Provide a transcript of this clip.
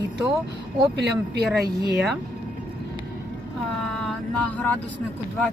Літо, Opel Ampera E. На градуснику.